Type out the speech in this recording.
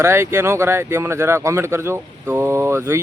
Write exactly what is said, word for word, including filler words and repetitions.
કરાય કે ન કરાય તે મને જરા કોમેન્ટ કરજો. તો જોઈએ.